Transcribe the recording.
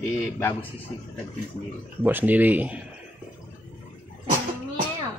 Jadi bagus sih kita bikin sendiri. Buat sendiri.